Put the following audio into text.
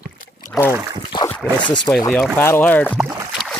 Boom. Get us this way, Leo. Paddle hard.